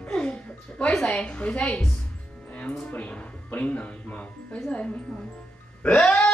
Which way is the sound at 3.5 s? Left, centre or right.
Left.